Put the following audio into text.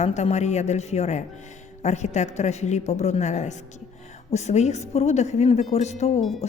Санта Марія дель Фьоре архітектора Філіппо Брунеллескі. У своїх спорудах він використовував